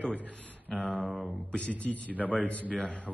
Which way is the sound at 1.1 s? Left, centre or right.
Centre.